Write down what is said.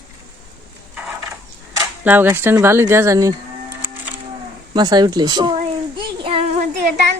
লাউ গাছটা ভালোই দেওয়া জানি মাছায় উঠলে। টান।